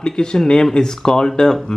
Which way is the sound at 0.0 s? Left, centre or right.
Left.